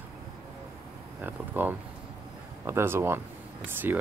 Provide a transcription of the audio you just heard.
Yeah, .com. But there's the one. Let's see.